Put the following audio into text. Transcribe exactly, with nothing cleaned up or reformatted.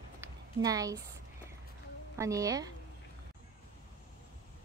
Nice. Honey.